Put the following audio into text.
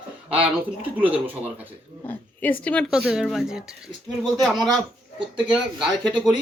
নতুন কিছু তুলে ধরবো সবার কাছে। এস্টিমেট কত এবার বাজেট? এস্টিমেট বলতে আমরা প্রত্যেকে গায়ে খেটে করি।